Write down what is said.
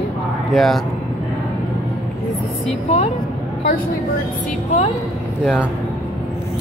Yeah. Is the seed pod? Partially burnt seed pod? Yeah.